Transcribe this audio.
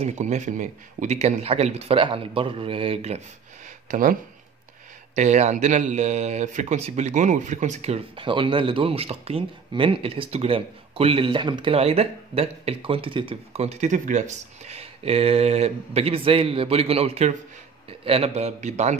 يكون 100%، ودي كان الحاجة اللي بتفرقها عن ال bar graph. تمام. عندنا ال frequency polygon وال frequency curve، إحنا قلنا اللي دول مشتقين من ال histogram. كل اللي إحنا بنتكلم عليه ده ال quantitative graphs. بجيب إزاي ال polygon أو ال curve؟ أنا بيبقى عندي.